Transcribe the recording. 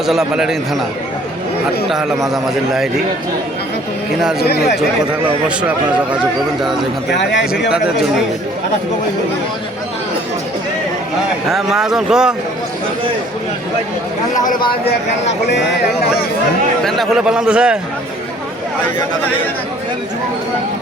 জেলা বালিয়াডাঙ্গি থানা, 8টা হলো মাঝামাঝি লাইডি। কেনার জন্য যোগ্য থাকলে অবশ্যই আপনারা যোগাযোগ করবেন, যারা যেখান থেকে দেখতেছেন তাদের জন্য ভিডিও। হ্যাঁ মহাজন কো প্যান্টটা খুলে পালাম তো স্যার।